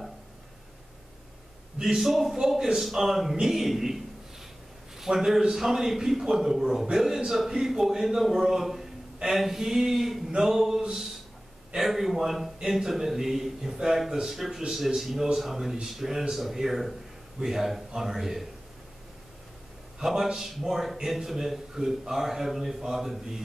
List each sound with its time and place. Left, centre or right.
2.0 s a man's voice: centre
10.8 s a sound: centre
11.7 s a man's voice: centre
20.0 s a man's voice: centre